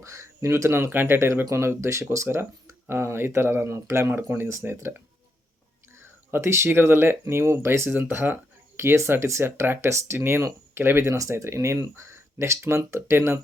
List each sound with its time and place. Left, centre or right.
0.0 s speech: right
5.9 s a sound: right
6.7 s speech: right
7.9 s speech: right
11.0 s speech: right